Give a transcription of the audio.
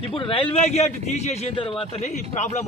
ఇప్పుడు railway gate తీసేసిన తర్వాతనే ఈ ప్రాబ్లం.